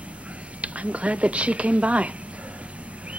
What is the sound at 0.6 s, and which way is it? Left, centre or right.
A man's voice, right.